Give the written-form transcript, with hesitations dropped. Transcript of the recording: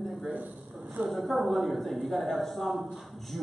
Isn't that great? So it's a curvilinear thing. You got to have some juice.